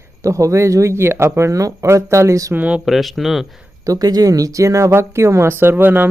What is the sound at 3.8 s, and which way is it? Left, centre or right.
Speech, right.